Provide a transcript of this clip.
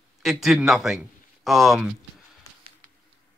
It did nothing.